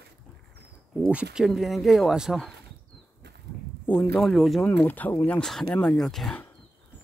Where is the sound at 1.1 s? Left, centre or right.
Centre.